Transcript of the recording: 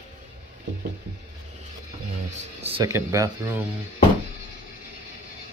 Second bathroom.